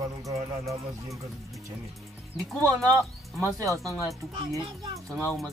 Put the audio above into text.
Hano ngaha nta nama z'imbwa dukeneye. Ndi kubona amaso yawe asa nkaho yatukuye, asa nkaho umaze.